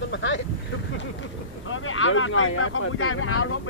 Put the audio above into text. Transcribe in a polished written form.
ต้นไม้ ไม่เอาละไปของผู้ใหญ่ไม่เอาล้ม